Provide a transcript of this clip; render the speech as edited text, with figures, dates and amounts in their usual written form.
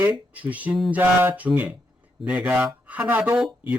주신 자 중에 내가 하나도.